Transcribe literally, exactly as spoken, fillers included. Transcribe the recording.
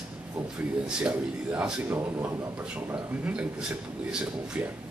Confidencialidad, si no, no es una persona en que se pudiese confiar.